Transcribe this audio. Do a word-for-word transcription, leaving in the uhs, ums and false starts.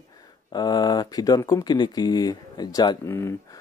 Uh, phidon kum kini ki jat.